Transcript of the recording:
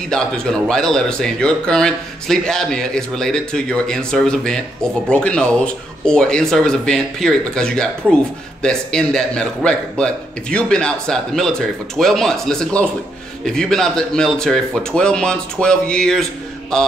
Doctor is going to write a letter saying your current sleep apnea is related to your in-service event of a broken nose or in-service event, period, because you got proof that's in that medical record. But if you've been outside the military for 12 months, listen closely. If you've been out the military for 12 months, 12 years,